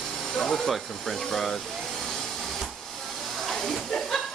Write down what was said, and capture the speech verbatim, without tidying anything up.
It looks like some French fries.